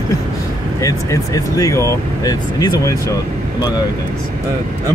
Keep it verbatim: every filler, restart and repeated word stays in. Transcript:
It's it's it's legal. It's it needs a windshield, among other things. Uh, I'm